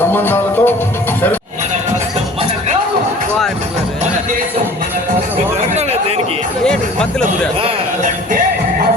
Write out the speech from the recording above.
సంబంధాలతో దేనికి? మధ్యలో.